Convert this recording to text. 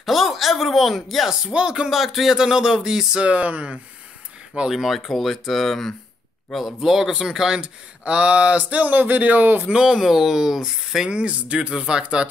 Hello everyone! Yes, welcome back to yet another of these, well, you might call it, well, a vlog of some kind. Still no video of normal things due to the fact that,